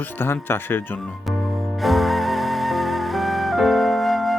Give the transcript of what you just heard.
ধান চাষের জন্য।